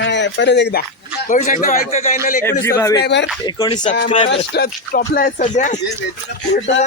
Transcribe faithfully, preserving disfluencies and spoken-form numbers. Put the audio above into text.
परत एकदा बघू शकता भाईचा चॅनल एकोणीस F G Bhavik, subscriber. एकोणीस सबस्क्रायबर. महाराष्ट्रात टॉपला आहे सध्या.